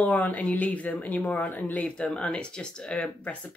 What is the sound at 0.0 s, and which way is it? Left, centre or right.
Speech, left.